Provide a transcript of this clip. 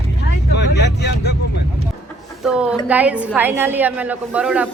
તો guys, finally અમે લોકો બરોડા.